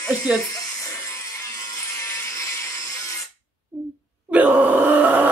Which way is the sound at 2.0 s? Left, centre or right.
Left.